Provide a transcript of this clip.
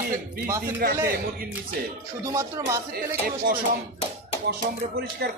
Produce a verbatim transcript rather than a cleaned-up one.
বিশ দিন রাখে মুরগির নিচে। শুধুমাত্র মাছের তেলে পশম পশম রে পরিষ্কার।